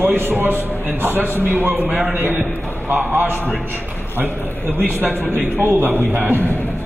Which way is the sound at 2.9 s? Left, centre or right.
Right.